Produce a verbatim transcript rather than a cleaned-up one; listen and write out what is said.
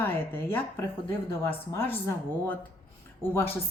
Як приходив до вас машзавод у ваше